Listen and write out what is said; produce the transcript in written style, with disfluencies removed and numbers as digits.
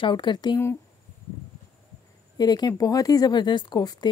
Out करती हूँ। ये देखें, बहुत ही ज़बरदस्त कोफ्ते।